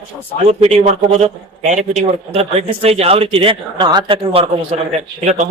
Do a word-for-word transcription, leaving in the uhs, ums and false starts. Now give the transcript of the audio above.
ಮೂರ್ ಫೀಟಿಗೆ ಮಾಡ್ಕೋಬಹುದು, ಬೇರೆ ಫೀಟಿಗೆ ಮಾಡ್ಕೊ ಅಂದ್ರೆ ಬೆಡ್ ಸೈಜ್ ಯಾವ ರೀತಿ ಇದೆ ನಾವು ಆ ತಕ್ಕಂಗೆ ಮಾಡ್ಕೋಬಹುದು ಸರ್. ನಮಗೆ ಈಗ.